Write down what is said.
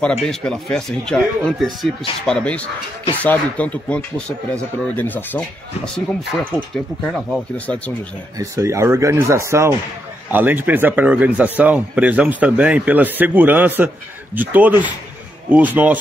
Parabéns pela festa, a gente já antecipa esses parabéns, que sabe tanto quanto você preza pela organização, assim como foi há pouco tempo o carnaval aqui na cidade de São José. É isso aí, a organização, além de prezar pela organização, prezamos também pela segurança de todos os nossos.